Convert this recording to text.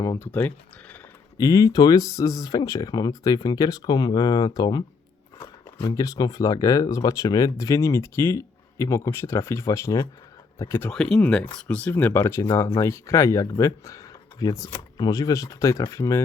Mam tutaj. I to jest z Węgrzech. Mamy tutaj węgierską flagę. Zobaczymy. Dwie limitki i mogą się trafić właśnie takie trochę inne, ekskluzywne bardziej na ich kraj jakby. Więc możliwe, że tutaj trafimy.